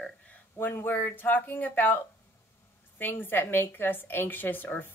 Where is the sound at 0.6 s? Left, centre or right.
Left.